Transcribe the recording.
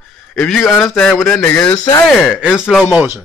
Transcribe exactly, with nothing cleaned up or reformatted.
If you understand what that nigga is saying in slow motion.